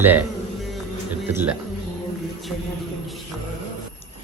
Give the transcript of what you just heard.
അല്ലേ? എടുത്തിട്ടില്ല.